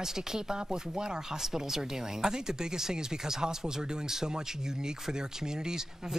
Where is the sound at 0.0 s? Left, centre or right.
Centre.